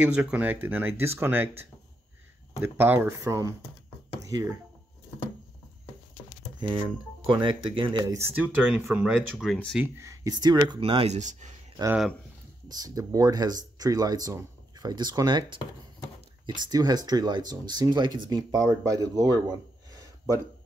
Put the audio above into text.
Cables are connected and I disconnect the power from here and connect again. Yeah, it's still turning from red to green. See, it still recognizes. The board has three lights on. If I disconnect, it still has three lights on. It seems like it's being powered by the lower one, but